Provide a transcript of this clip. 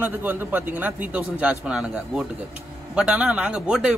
அதுக்கு வந்து பார்த்தீங்கன்னா 3000 சார்ஜ் பண்ணானுங்க போட்டுக்கு. பட் ஆனால் நாங்கள் போட்டை.